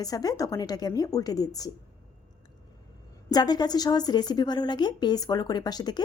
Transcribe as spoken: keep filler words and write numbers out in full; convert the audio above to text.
যাবে, তখন এটাকে আমি উল্টে দিচ্ছি। যাদের কাছে সহজ রেসিপি ভালো লাগে, পেজ ফলো করে পাশে থেকে।